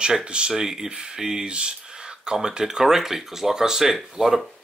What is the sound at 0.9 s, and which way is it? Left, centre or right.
Speech, right.